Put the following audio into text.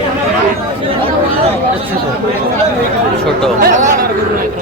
ছোট।